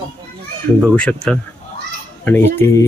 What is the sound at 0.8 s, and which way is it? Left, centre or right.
Speech, centre.